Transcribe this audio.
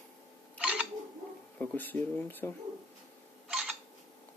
Фокусируемся.